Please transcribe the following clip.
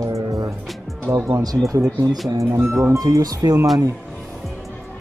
Loved ones in the Philippines, and I'm going to use PhilMoney.